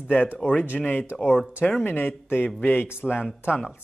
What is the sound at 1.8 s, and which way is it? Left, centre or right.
Speech, left.